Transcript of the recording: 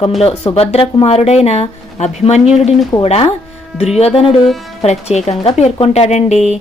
సుభద్ర కుమారుడైన అభిమన్యుడిని కూడా దుర్యోధనుడు ప్రత్యేకంగా పేర్కొంటాడండి.